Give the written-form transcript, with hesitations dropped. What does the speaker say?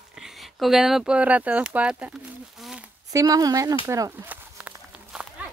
Con que no me puedo rata dos patas. Sí, más o menos, pero...